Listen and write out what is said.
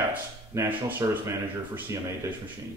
National Service Manager for CMA Dish Machine.